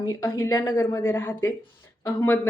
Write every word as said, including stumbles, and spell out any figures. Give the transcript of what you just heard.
मी अहिल्यानगरमध्ये राहते, अहमदनगर.